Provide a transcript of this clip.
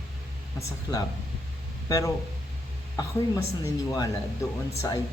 Masaklap. Pero ako'y mas naniniwala doon sa.